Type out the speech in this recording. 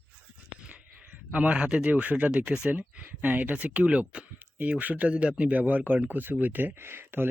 আমার হাতে যে ওষুধটা দেখতেছেন, এটা হচ্ছে কিউলোপ। এই ওষুধটা যদি আপনি ব্যবহার করেন কচু বইতে, তাহলে